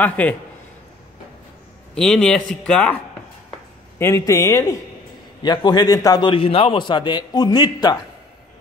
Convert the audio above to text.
Marca é NSK, NTN. E a correia dentada original, moçada, é Unita.